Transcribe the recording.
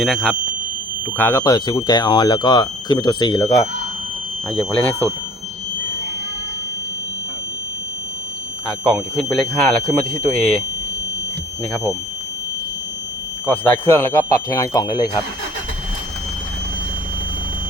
นี่นะครับ ลูกค้าก็เปิดซื้อกุญแจ on แล้วก็ขึ้นเป็นตัว C แล้วก็ เหยียบคันเร่งให้สุด กล่องจะขึ้นเป็นเลข5แล้วขึ้นมาที่ตัว A นี่ครับผม ก็สตาร์ทเครื่องแล้วก็ปรับใช้งานกล่องได้เลยครับ